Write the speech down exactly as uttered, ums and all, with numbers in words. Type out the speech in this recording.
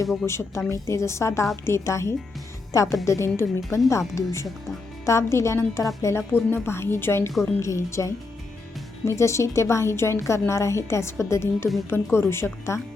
बघू शकता, मी ते जसा दाब देत आहे त्या पद्धतीने तुम्ही पण दाब देऊ शकता. दाब दिल्यानंतर आपल्याला पूर्ण बाही जॉईंट करून घ्यायची आहे. मी जशी ते बाही जॉईंट करणार आहे त्याच पद्धतीने तुम्ही पण करू शकता.